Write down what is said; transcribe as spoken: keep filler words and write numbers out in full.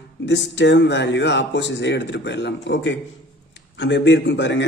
This term value opposite side எடுத்துகிட்டு போயிடலாம். Okay, அப்போ எப்படி இருக்கும் பாருங்க.